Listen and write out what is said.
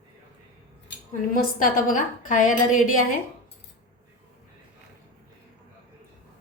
आणि मस्त आता बघा खायला रेडी आहे.